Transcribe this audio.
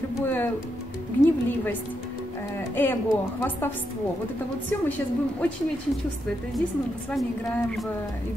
Любую гневливость, эго, хвастовство. Вот это вот все мы сейчас будем очень-очень чувствовать. То есть здесь мы с вами играем в